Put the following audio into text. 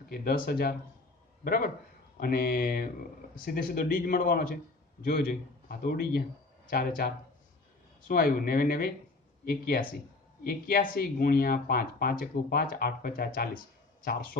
કે 10,000, બરાબર? અને સીધે સીધો ડી જ મળવાનો છે. જોઈ જોઈ, આ તો ઉડી ગયા ચારે ચાર. શું આવ્યું? નેવે નેવે 81. 81 ગુણ્યા 5, 5 એકુ 5, 8 પચાસ 40, 400.